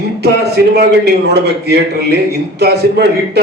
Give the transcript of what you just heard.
ಇಂಥ ಸಿನಿಮಾಗಳು ನೀವು ನೋಡ್ಬೇಕು ಥಿಯೇಟ್ರಲ್ಲಿ. ಇಂಥ ಸಿನಿಮಾ ಹಿಟ್.